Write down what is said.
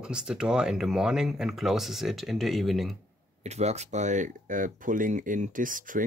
Opens the door in the morning and closes it in the evening. It works by pulling in this string.